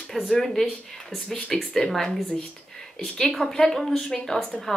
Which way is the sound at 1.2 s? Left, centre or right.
Centre.